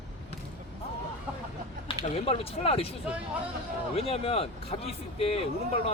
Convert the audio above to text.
나 왼발로 찰나 그래 슛을. 왜냐면 각이 있을 때 오른발로.